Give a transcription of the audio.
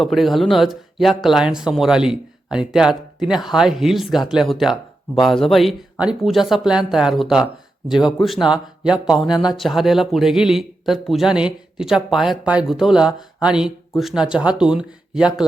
कपडे घालूनच या क्लायंट समोर आली आणि त्यात तिने हाय हील्स घातल्या होत्या. बाळजाबाई आणि पूजाचा प्लॅन तयार होता. जेव्हा कृष्णा या पाहुण्यांना चहा द्यायला पुढे गेली तर पूजाने तिच्या पायात पाय गुंतवला आणि कृष्णाच्या हातून या.